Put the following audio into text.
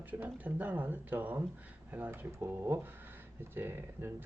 주면 된다라는 점 해가지고 이제 눈.